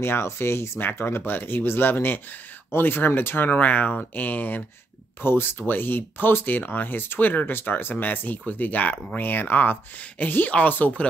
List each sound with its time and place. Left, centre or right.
0.0 s speech: left